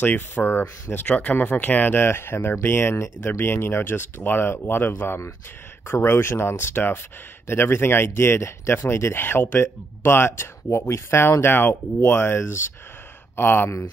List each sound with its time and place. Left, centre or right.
0.0 s speech: left
1.0 s speech: centre
1.3 s speech: left